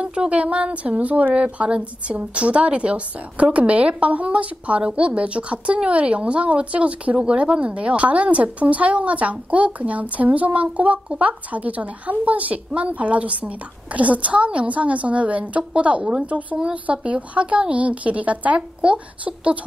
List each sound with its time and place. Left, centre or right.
0.0 s a woman's voice: right